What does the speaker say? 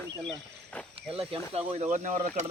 ಎಲ್ಲ ಕೆಂಪಾಗೋಗಿದೆ. ಹೋದನೇ ವಾರದ.